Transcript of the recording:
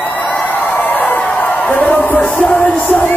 Give it up for Sharon.